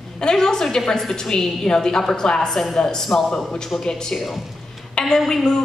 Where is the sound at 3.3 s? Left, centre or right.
Centre.